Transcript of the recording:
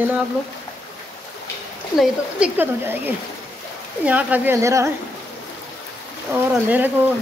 देना आप लोग, नहीं तो दिक्कत हो जाएगी। यहाँ काफ़ी अंधेरा है और अंधेरे को।